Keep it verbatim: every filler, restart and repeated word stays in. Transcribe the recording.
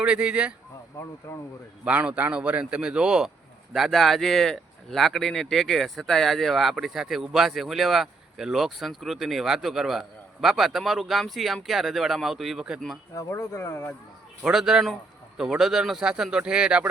કેવડી થઈ છે? હા, બાણું ત્રાણું વર્ષ. બાણું તાણું વરે. તમે જુઓ, દાદા આજે લાકડીને ટેકે છતાંય આજે આપણી સાથે ઊભા છે. હું લેવા કે લોક સંસ્કૃતિની વાતો કરવા. બાપા, તમારું ગામ છે આમ ક્યાં રજવાડામાં આવતું એ વખતમાં? આ વડોદરાના રાજમાં. વડોદરાનું? તો વડોદરાનું શાસન તો ઠેઠ આપણે.